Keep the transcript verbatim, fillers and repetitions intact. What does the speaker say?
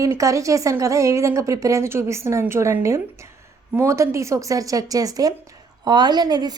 నేను కర్రీ చేశాను కదా, ఏ విధంగా ప్రిపేర్ అయిందో చూపిస్తున్నాను చూడండి. మూతను తీసి ఒకసారి చెక్ చేస్తే ఆయిల్ అనేది.